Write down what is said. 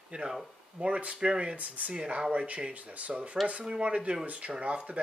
more experience in seeing how I change this. So the first thing we want to do is turn off the